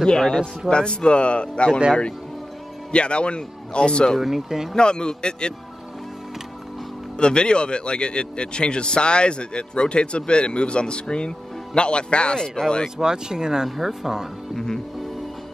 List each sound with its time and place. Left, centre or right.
0.0 s a man's voice: left
2.9 s speech: left
4.2 s speech: centre
4.7 s a man's voice: left
7.2 s speech: left
12.4 s a man's voice: left
12.9 s speech: right
13.7 s speech: centre